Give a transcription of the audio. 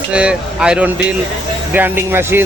Iron drill, grinding machine.